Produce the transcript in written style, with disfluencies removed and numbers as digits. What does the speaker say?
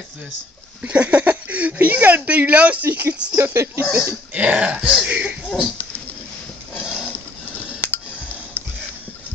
This. You got a big nose so you can sniff anything. Yeah.